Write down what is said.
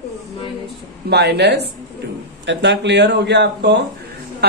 -2। इतना क्लियर हो गया आपको?